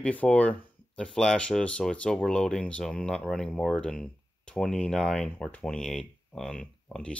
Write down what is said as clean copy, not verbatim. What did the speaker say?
Before it flashes, so it's overloading, so I'm not running more than 29 or 28 on these.